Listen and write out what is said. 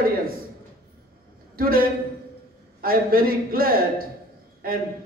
Audience, today I am very glad and